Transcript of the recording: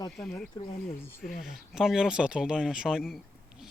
Saatten beri tırmanıyoruz hiç durmadan. Tam yarım saat oldu aynen. Şu an.